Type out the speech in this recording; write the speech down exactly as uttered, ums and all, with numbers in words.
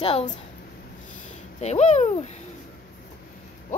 Themselves. Say woo!